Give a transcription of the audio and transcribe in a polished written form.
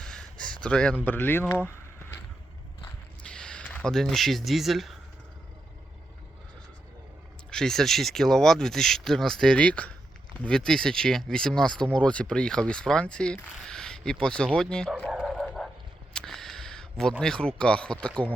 Citroen Berlingo. 1,6 дизель. 66 кВт, 2014 рік. У 2018 році приїхав із Франції. І по сьогодні в одних руках, в такому.